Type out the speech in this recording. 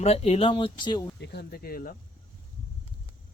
আমরা এলাম হচ্ছে এখান থেকে এলাম।